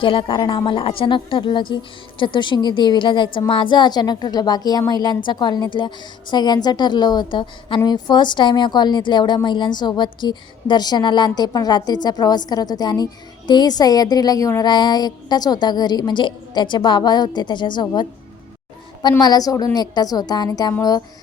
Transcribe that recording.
केला, कारण आम्हाला अचानक ठरलं की चतुर्शृंगी देवीला जायचं. माझं अचानक ठरलं, बाकी या महिलांचं कॉलनीतल्या सगळ्यांचं ठरलं होतं. आणि मी फर्स्ट टाईम या कॉलनीतल्या एवढ्या महिलांसोबत की दर्शनाला, आणि ते पण रात्रीचा प्रवास करत होते आणि तेही सह्याद्रीला घेऊन. राया एकटाच होता घरी, म्हणजे त्याचे बाबा होते त्याच्यासोबत, पण मला सोडून एकटाच होता आणि त्यामुळं.